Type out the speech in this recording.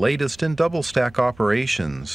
Latest in double stack operations.